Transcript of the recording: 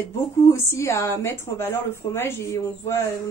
Beaucoup aussi à mettre en valeur le fromage et on voit, on